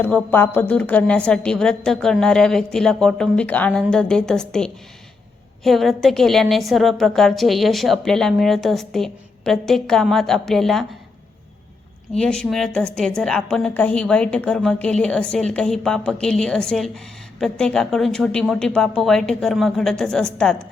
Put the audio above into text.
सर्व पाप दूर करण्यासाठी व्रत करणाऱ्या व्यक्तीला कौटुंबिक आनंद देत असते. हे व्रत केल्याने सर्व प्रकारचे यश आपल्याला मिळत असते. प्रत्येक कामात आपल्याला यश मिळत असते. जर आपण काही वाईट कर्म केले असेल, काही पाप केली असेल, प्रत्येकाकडून छोटी मोठी पाप वाईट कर्म घडतच असतात.